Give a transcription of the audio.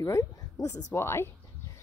Room. This is why.